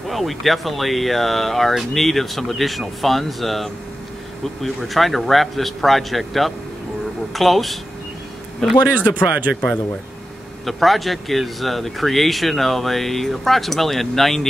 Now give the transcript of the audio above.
Well, we definitely are in need of some additional funds. We're trying to wrap this project up. We're close. And what is the project, by the way? The project is the creation of approximately a 90